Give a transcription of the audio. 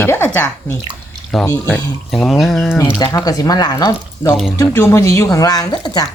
เด้อจ้ะนี่ ดอก นี่ ยังงาม แม่จ้ะเฮาก็สิมาล้างเนาะดอกจุ่มๆเพิ่นสิอยู่ข้างล่างเด้อจ้ะ